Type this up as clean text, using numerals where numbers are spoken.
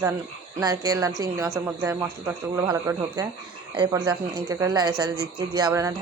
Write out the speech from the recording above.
নারকেল আর চিংড়ি মাছের মধ্যে মশলা টশলাগুলো ভালো করে ঢোকে। এরপর যখন ইনকে করে লাড়ে চাড়ে দিচ্ছি, দিয়ে আবার।